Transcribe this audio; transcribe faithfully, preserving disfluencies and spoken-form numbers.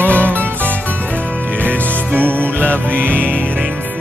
Και στου λαβύρινθου.